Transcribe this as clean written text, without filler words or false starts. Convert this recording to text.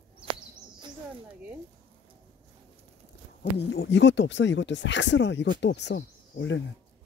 풀도 안 나게. 아니, 이것도 없어. 이것도 싹 쓸어. 이것도 없어. 원래는.